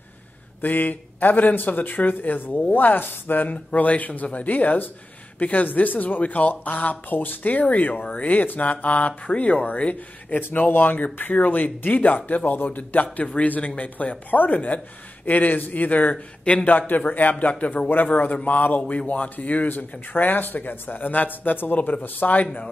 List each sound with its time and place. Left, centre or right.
0.6 s speech: left